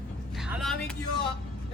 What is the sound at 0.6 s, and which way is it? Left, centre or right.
Vehicle, centre.